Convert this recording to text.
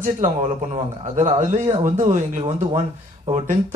பட்ஜெட்டில் அவங்க அவ்வளோ பண்ணுவாங்க. அதெல்லாம் அதுலேயே வந்து எங்களுக்கு வந்து 1 10th.